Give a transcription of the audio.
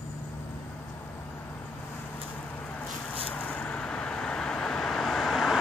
(no speech)